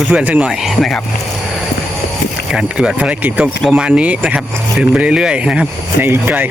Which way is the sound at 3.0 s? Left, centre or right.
Centre.